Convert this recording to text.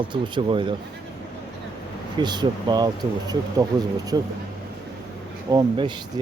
6,5 oydu. Fish soup 6,5, 9,5, 15.